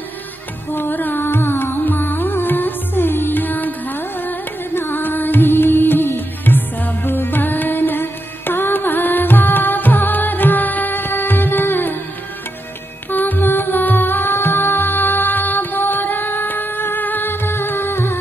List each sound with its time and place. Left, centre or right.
0.7 s music: left
13.1 s music: left